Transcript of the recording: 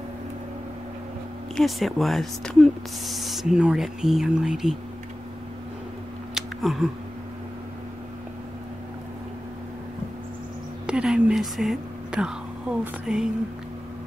Yes, it was. Don't snort at me, young lady. Uh-huh. Did I miss it? The whole thing?